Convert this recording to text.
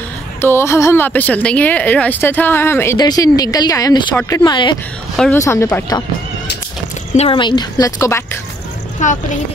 तो अब हम वापस चलते हैं। ये रास्ता था और हम इधर से निकल के आए, हमने शॉर्टकट मारे और वो सामने पार्क था। Never mind, let's go back. हाँ, आपको नहीं।